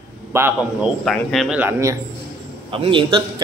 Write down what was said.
3 phòng ngủ tặng 2 máy lạnh nha. Tổng diện tích.